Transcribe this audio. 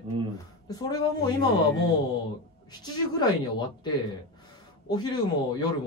でそれがもう今はもう7時ぐらいに終わって、お昼も夜も。